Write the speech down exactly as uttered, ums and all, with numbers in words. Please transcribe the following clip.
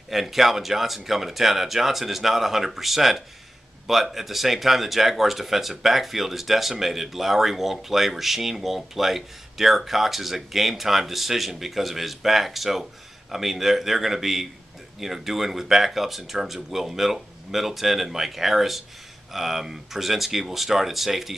And Calvin Johnson coming to town. Now, Johnson is not a hundred percent, but at the same time, the Jaguars' defensive backfield is decimated. Lowry won't play. Rasheen won't play. Derek Cox is a game-time decision because of his back. So, I mean, they're, they're gonna be, you know, doing with backups in terms of Will Middle, Middleton and Mike Harris. Um, Prosinski will start at safety.